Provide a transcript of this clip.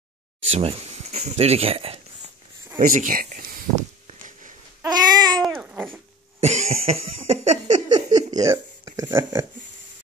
To me. Do the cat. Where's the cat? Yep.